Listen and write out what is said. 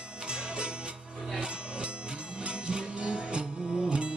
Leaves me.